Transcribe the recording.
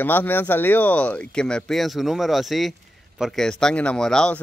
Que más me han salido que me piden su número así porque están enamorados.